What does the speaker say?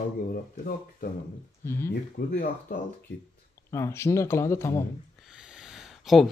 O'roq dedi, olib ketaman dedi. Yeb ko'rdi, yoqdi, oldi, ketdi. Ha, shunday qiladi, tamom. Xo'p.